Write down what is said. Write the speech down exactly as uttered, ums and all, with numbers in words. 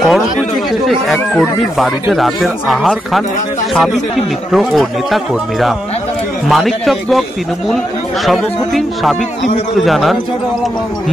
কর্মসূচি শেষে এক কর্মীর বাড়িতে রাতের আহার খান সাবিত্রী মিত্র ও নেতা কর্মীরা। মানিকচক ব্লক তৃণমূল সভাপতি সাবিত্রী মিত্র জানান।